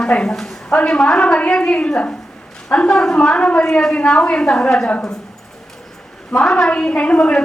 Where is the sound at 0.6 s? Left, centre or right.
Centre.